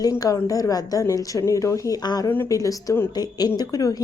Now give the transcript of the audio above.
Billing counter వద్ద నిల్చుని రోహి ఆరును పిలుస్తూ ఉంటే, ఎందుకు రోహి?